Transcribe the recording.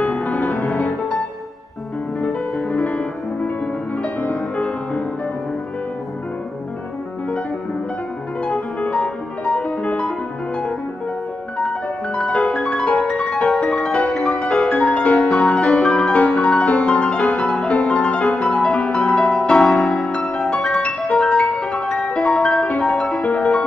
(no speech)